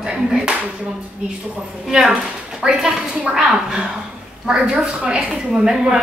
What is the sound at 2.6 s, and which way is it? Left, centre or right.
A woman's voice, centre.